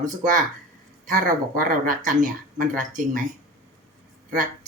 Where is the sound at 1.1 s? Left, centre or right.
Right.